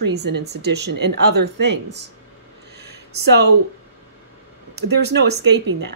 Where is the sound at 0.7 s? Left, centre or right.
Right.